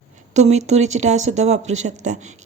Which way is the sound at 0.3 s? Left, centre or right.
Right.